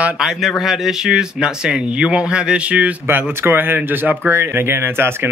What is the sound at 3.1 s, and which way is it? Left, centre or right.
Speech, right.